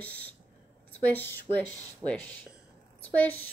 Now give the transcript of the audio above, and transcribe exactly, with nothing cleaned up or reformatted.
Swish, swish, swish, swish.